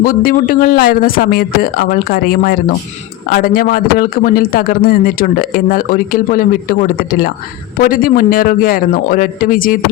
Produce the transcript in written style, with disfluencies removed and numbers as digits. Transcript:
ബുദ്ധിമുട്ടുകളിലായിരുന്ന സമയത്ത് അവൾ കരയുമായിരുന്നു. അടഞ്ഞ വാതിലുകൾക്ക് മുന്നിൽ തകർന്നു നിന്നിട്ടുണ്ട്. എന്നാൽ ഒരിക്കൽ പോലും വിട്ടുകൊടുത്തിട്ടില്ല. പൊരുതി മുന്നേറുകയായിരുന്നു. ഒരൊറ്റ വിജയത്തിൽ.